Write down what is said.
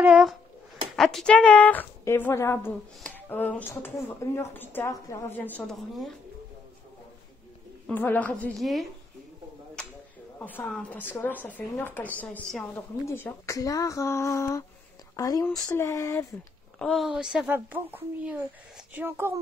L'heure. À tout à l'heure. Et voilà, bon. On se retrouve une heure plus tard. Clara vient de s'endormir. On va la réveiller. Enfin, parce que là, ça fait une heure qu'elle s'est endormie déjà. Clara, allez, on se lève. Oh, ça va beaucoup mieux. J'ai encore